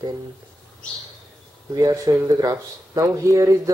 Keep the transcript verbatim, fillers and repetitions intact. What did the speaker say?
Then we are showing the graphs. Now here is the